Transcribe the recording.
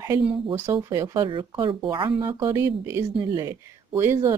حلمه وسوف يفرج كربه عما قريب بإذن الله. وإذا.